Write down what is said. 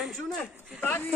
Shune.